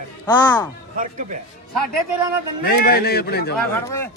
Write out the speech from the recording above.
ہاں۔ فرق پیا۔ 13.5 دا دینے۔ نہیں بائی، نہیں، اپنے جاندا۔